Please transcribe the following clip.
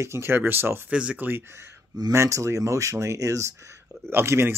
Taking care of yourself physically, mentally, emotionally is, I'll give you an